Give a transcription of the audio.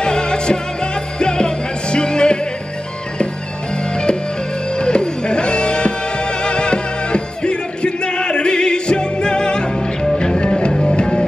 참았던 한숨에 아, 이렇게 나를 잊었나.